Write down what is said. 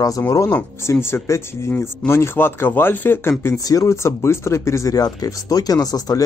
Разом уроном в 75 единиц. Но нехватка в альфе компенсируется быстрой перезарядкой. В стоке она составляет